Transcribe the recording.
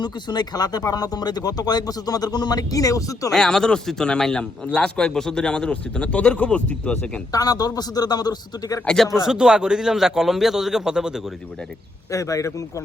কোনো কিছু নাই, খেলাতে পারো না তোমরা। এই যে গত কয়েক বছর তোমাদের কোনো মানে কি নেই, অস্তিত্ব নাই। হ্যাঁ, আমাদের অস্তিত্ব নাই, মানলাম। লাস্ট কয়েক বছর ধরে আমাদের অস্তিত্ব নাই, তোদের খুব অস্তিত্ব আছে কেন? টানা 10 বছর ধরে তো আমাদের অস্তিত্ব টিকে রাখতেছি আমরা। আচ্ছা, প্রচুর দোয়া করে দিলাম, যা কলম্বিয়া তোদেরকে ফতে ফতে করে দিব ডাইরেক্ট। এই ভাই, এটা কোনো।